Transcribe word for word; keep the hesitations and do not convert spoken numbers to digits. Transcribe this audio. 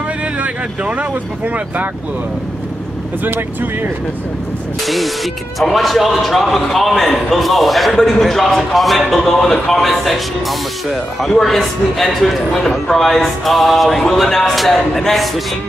I did like a donut was before my back blew up. It's been like two years. I want you all to drop a comment below. Everybody who drops a comment below in the comment section, you are instantly entered to win a prize. Uh, we'll announce that next week.